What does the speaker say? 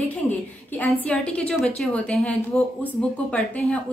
देखेंगे कि एनसीईआरटी के जो बच्चे होते हैं वो उस बुक को पढ़ते हैं।